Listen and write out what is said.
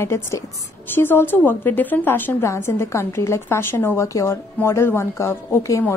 United States. She's also worked with different fashion brands in the country like Fashion Nova Cure, Model One Curve, OK Model.